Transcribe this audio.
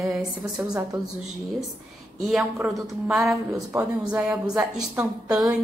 Se você usar todos os dias. E é um produto maravilhoso. Podem usar e abusar instantâneo.